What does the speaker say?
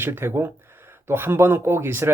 테고 또 한 번은 꼭 이스라엘.